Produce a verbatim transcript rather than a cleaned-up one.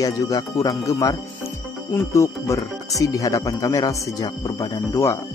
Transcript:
Dia juga kurang gemar untuk beraksi di hadapan kamera sejak berbadan dua.